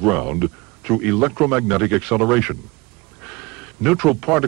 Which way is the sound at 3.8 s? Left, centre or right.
Centre.